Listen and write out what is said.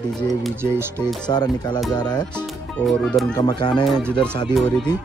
DJ VJ stage सारा निकाला जा रहा है। और उधर उनका मकान है जिधर शादी हो रही थी।